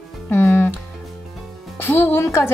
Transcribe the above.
9음까지.